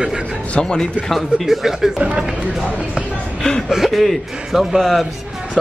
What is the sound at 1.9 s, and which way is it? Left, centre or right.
Speech, right.